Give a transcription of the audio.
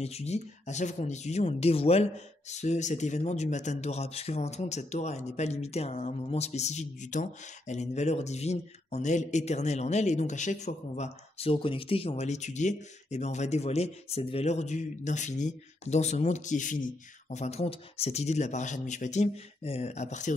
Étudie, à chaque fois qu'on étudie, on dévoile cet événement du Matan Torah, parce que en fin de compte, cette Torah, elle n'est pas limitée à un moment spécifique du temps, elle a une valeur divine en elle, éternelle en elle, et donc à chaque fois qu'on va se reconnecter, qu'on va l'étudier, eh bien on va dévoiler cette valeur d'infini dans ce monde qui est fini. En fin de compte, cette idée de la paracha de Mishpatim, à partir